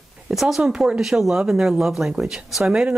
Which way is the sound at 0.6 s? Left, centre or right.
Centre.